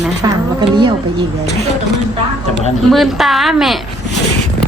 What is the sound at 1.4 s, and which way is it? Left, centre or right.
Speech, left.